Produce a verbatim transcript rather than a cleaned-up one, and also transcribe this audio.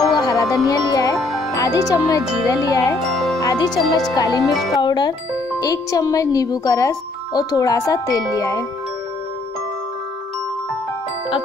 हुआ हरा धनिया लिया है, आधी चम्मच जीरा लिया है, आधी चम्मच काली मिर्च पाउडर, एक चम्मच नींबू का रस और थोड़ा सा तेल लिया है। अब।